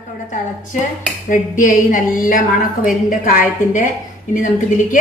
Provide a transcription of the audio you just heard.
അവിടെ തിളച്ച് റെഡിയായി നല്ല മണമൊക്കെ വരുന്നുണ്ട് കായത്തിന്റെ. ഇനി നമുക്കിതിലേക്ക്